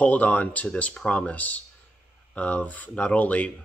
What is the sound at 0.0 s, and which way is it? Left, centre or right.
A man's voice, left.